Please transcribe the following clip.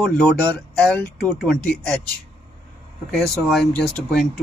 Loader L220H. Okay, so I'm just going to